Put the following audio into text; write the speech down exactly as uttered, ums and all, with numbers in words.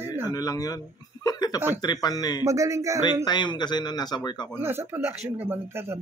Ano lang yun. Napagtripan na eh. Magaling ka. Break time kasi nung nasa work ako. Nasa production ka ba nagtatrabaho?